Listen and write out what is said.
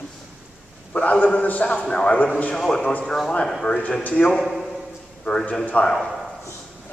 But I live in the South now. I live in Charlotte, North Carolina. Very genteel, very Gentile.